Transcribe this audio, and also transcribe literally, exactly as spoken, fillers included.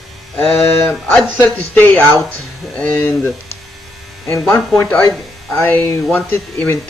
Um, I decided to stay out, and at one point I, I wanted even.